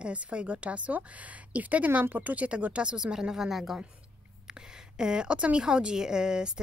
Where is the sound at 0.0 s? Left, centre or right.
Right; by 3.8 s centre.